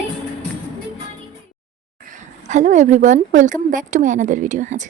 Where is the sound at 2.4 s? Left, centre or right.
Right.